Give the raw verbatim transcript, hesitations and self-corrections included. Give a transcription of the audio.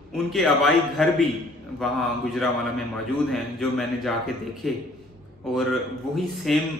उनके आबाई घर भी वहाँ गुजरांवाला में मौजूद हैं, जो मैंने जाके देखे और वही सेम।